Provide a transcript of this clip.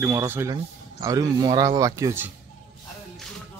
ମରା ସରିଲାଣି, ଆହୁରି ମରା ହବା ବାକି ଅଛି।